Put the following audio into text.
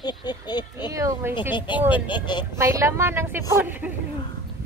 Iyo, may sipon. May laman ang sipon.